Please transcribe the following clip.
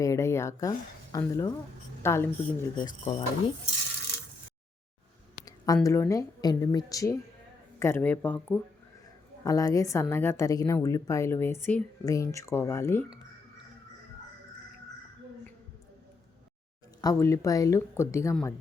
వేడయ్యాక అందులో తాలింపు గింజలు వేసుకోవాలి. అందులోనే ఎండుమిర్చి, కరివేపాకు, అలాగే సన్నగా తరిగిన ఉల్లిపాయలు వేసి వేయించుకోవాలి. ఆ ఉల్లిపాయలు కొద్దిగా.